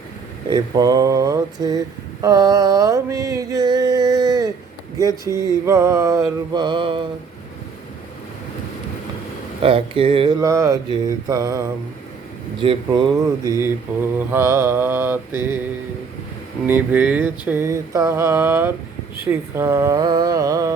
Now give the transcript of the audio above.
এ পথে আমি যে গেছি বারবার। একলা যেতাম যে প্রদীপ হাতে, নিভেছে তাহার শিখা।